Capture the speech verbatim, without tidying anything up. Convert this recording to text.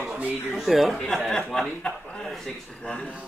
Meters, Yeah. Uh, twenty, six to twenty.